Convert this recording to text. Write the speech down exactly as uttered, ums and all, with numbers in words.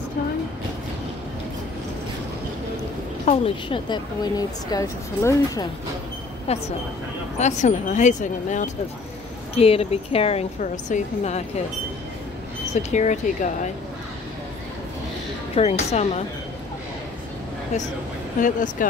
Time. Holy shit, that boy needs to go to Fallujah. That's a, that's an amazing amount of gear to be carrying for a supermarket security guy during summer. This, look at this guy.